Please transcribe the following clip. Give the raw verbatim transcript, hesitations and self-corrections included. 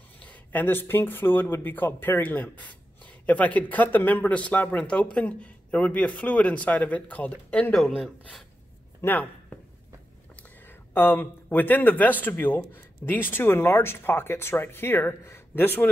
And this pink fluid would be called perilymph. If I could cut the membranous labyrinth open, there would be a fluid inside of it called endolymph. Now, um, within the vestibule, these two enlarged pockets right here, this one